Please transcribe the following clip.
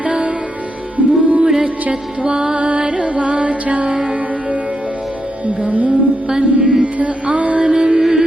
मूळ चत्वार वाचा. गमू पंथ आनंद.